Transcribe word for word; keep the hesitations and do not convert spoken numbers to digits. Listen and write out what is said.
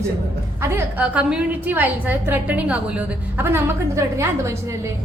അത് community violence, അത് threatening ആകുമല്ലോ അത്. അപ്പൊ നമുക്ക് എന്ത് ത്രെട്ടൺ? ഞാൻ എന്ത് മനുഷ്യനല്ലേ?